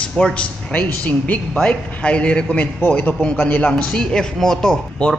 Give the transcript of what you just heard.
Sports Racing Big Bike, highly recommend po ito pong kanilang CF Moto.